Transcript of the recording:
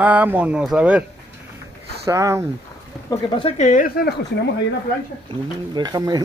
Vámonos, a ver. Sam. Lo que pasa es que esas las cocinamos ahí en la plancha. Déjame.